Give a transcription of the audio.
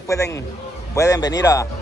Pueden venir a